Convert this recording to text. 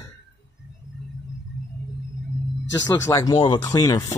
Just looks like more of a cleaner